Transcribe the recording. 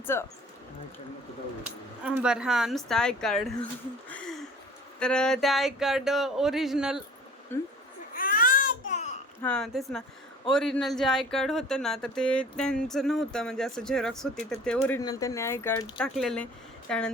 बरं, हां, नुसतं I card. तर त्या I card original, हां तेच ना, ओरिजिनल जे I card होतं ना, तर ते त्यांचं नव्हतं, म्हणजे असं झेरॉक्स होती, तर ते ओरिजिनल त्यांनी I card टाकलेले. त्यानंतर.